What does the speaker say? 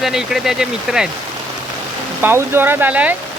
आणि इकडे त्याचे मित्र आहेत. पाऊस जोरात आलाय.